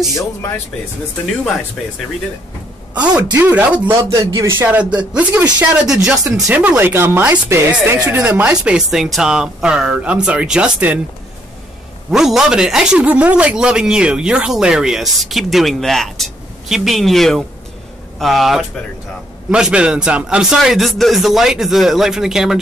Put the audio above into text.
He owns MySpace, and it's the new MySpace. They redid it. Oh, dude, I would love to give a shout out. Let's give a shout out to Justin Timberlake on MySpace. Yeah. Thanks for doing that MySpace thing, Tom. Or, I'm sorry, Justin. We're loving it. Actually, we're more like loving you. You're hilarious. Keep doing that. Keep being you. Much better than Tom. Much better than Tom. I'm sorry, is the light from the camera